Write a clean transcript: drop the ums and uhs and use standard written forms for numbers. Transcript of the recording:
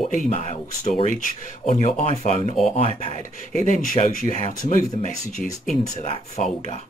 Email storage on your iPhone or iPad. It then shows you how to move the messages into that folder.